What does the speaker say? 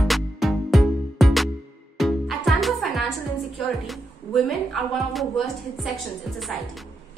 At times of financial insecurity, women are one of the worst hit sections in society.